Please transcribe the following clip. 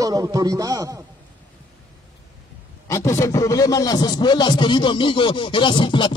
La autoridad. Antes el problema en las escuelas, querido amigo, era si